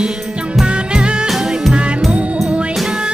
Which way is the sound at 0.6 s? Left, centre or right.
Right.